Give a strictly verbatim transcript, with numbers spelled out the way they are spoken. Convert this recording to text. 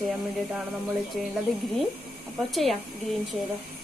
ചെയ്യാൻ വേണ്ടിയിട്ടാണ് നമ്മൾ ചെയ്യേണ്ടത് ഗ്രീൻ. അപ്പോൾ ചെയ്യാം ഗ്രീൻ ഷെയ്ഡ്.